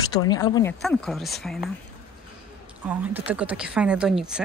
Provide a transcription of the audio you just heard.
Przytulnie, albo nie, ten kolor jest fajny. O, i do tego takie fajne donice.